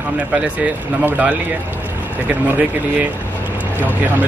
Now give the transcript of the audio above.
हमने पहले से नमक डाल ली है, लेकिन मुर्गे के लिए क्योंकि हमें।